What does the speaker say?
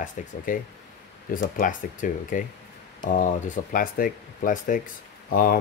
Plastics, okay? There's a plastic too, okay? There's a plastics.